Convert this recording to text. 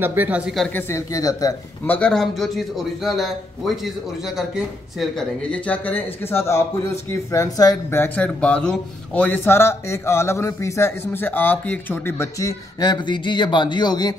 90-88 करके सेल किया जाता है, मगर हम जो चीज़ ओरिजिनल है वही चीज़ ओरिजिनल करके सेल करेंगे। ये चेक करें, इसके साथ आपको जो इसकी front side, back side, बाजू और ये सारा एक ऑल ओवर में पीस है। इसमें से आपकी एक छोटी बच्ची या भतीजी या भांजी होगी।